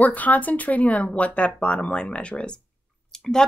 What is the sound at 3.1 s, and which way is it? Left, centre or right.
Clicking, centre.